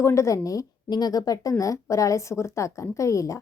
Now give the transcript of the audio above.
അതുകൊണ്ട് തന്നെ നിങ്ങൾക്ക് പെട്ടെന്ന് ഒരാളെ സുഹൃത്താക്കാൻ കഴിയില്ല.